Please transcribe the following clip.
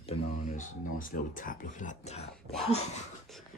Bananas, nice little tap. Look at that tap. Wow.